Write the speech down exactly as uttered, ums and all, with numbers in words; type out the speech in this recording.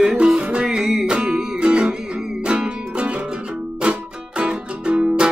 Is free.